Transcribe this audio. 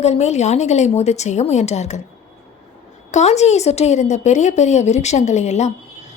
மேல் யானைகளை மோதச் செய்ய முயன்றார்கள். காஞ்சியை சுற்றியிருந்த பெரிய பெரிய விருட்சங்களை எல்லாம்